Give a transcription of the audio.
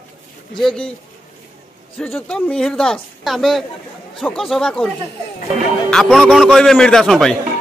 ଯିଏକି ଶ୍ରୀଯୁକ୍ତ ମିହିର ଦାସ, ଆମେ ଶୋକସଭା କରୁଛୁ। ଆପଣ କ'ଣ କହିବେ ମିହିର ଦାସଙ୍କ ପାଇଁ?